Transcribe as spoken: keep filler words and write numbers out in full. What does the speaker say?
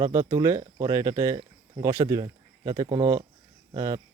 তুলে পরে এটাতে ঘষে দিবেন, যাতে কোনো।